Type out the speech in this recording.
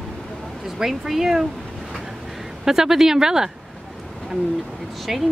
Just waiting for you. What's up with the umbrella? It's shading.